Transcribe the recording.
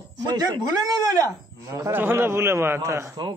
मुझे भूले न बोल्या। तो ना भूले माता।